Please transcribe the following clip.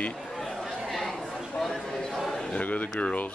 There go the girls.